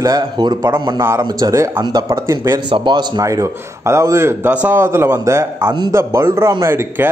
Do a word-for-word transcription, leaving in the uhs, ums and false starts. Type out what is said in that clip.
ஒரு படம் பண்ண ஆரம்பித்தார். அந்த படத்தின் பெயர் சபாஸ் நாயுடு. அதாவது தசாவதத்தில் வந்த அந்த பல்ராம் நாயுடு.